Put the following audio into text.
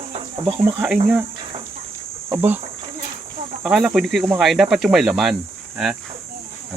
Aba, kumakain nga. Aba. Akala ko hindi kayo kumakain. Dapat yung may laman. Ha?